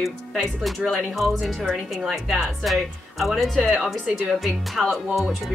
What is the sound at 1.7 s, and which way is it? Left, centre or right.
Speech, centre.